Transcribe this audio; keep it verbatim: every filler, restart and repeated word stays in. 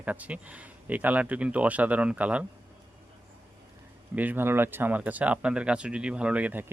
দেখাচ্ছি। এই কালারটি কিন্তু অসাধারণ কালার, বেশ ভালো লাগছে আমার কাছে। আপনাদের কাছে যদি ভালো লেগে থাকে।